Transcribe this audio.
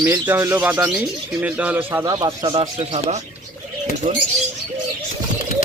মেলটা হলো বাদামি, ফিমেলটা হলো সাদা, বাচ্চাটা আসছে সাদা। দেখুন।